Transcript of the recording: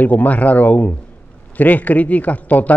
Algo más raro aún, tres críticas totalmente.